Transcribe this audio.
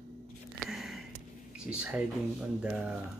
She's hiding on the